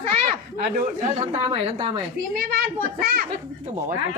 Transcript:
ทราบ อ่ะดูแล้วทำตาใหม่ทำตาใหม่ ทีมแม่บ้านโปรดทราบ ต้องบอกว่าทำ